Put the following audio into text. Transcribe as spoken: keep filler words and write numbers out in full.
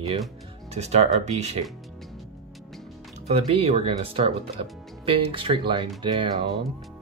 U to start our B shape. For the B, we're gonna start with a big straight line down.